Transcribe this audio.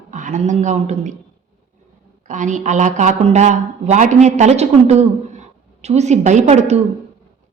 ఆనందంగా ఉంటుంది. కానీ అలా కాకుండా వాటినే తలుచుకుంటూ చూసి భయపడుతూ.